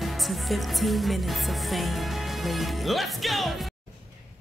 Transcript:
To 15 Minutes of Fame Radio. Let's go!